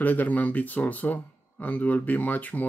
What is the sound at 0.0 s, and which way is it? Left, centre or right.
Speech, left.